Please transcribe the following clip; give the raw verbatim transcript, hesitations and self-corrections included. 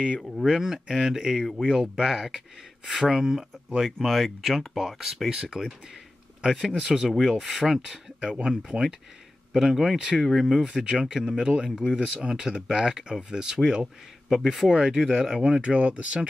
A rim and a wheel back from like my junk box, basically. I think this was a wheel front at one point, but I'm going to remove the junk in the middle and glue this onto the back of this wheel. But before I do that, I want to drill out the center.